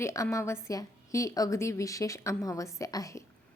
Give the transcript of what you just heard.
अमावस्या ही अगदी विशेष अमावस्या आहे.